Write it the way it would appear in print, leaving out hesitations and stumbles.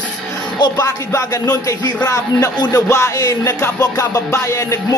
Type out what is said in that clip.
O bakit ba ganun kay hirap na unawain na kapwa kababayan?